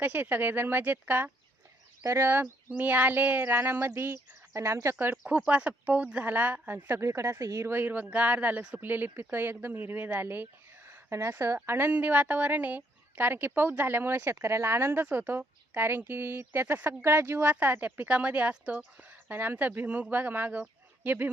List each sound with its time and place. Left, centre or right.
0.0 s speech: right
5.5 s speech: centre; by 7.7 s right
7.7 s speech: right